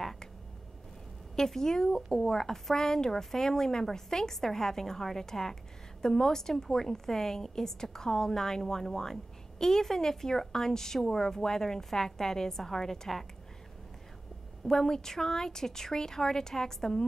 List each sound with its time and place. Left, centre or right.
1.3 s a woman's voice: centre
14.7 s a woman's voice: centre